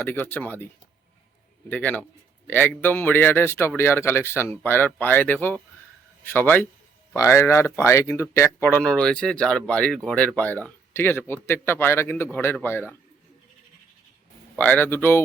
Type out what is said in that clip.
দিকে হচ্ছে মাদি, দেখে নাও, একদম rarest of rare collection. পায়রার পায়ে দেখো সবাই, পায়রার পায়ে কিন্তু ট্যাগ পড়ানো রয়েছে, যার বাড়ির ঘরের পায়রা, ঠিক আছে? প্রত্যেকটা পায়রা কিন্তু ঘরের পায়রা। পায়রা দুটো।